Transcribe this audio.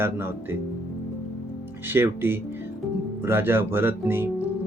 नव्हते. शेवटी राजा भरतनी.